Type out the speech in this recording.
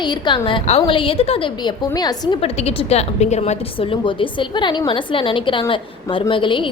இருக்காங்க, அவங்கள எதுக்காக இப்படி எப்பவுமே அசிங்கப்படுத்திக்கிட்டு இருக்க அப்படிங்கிற மாதிரி சொல்லும்போது செல்வராணி மனசுல நினைக்கிறாங்க, மருமகளே.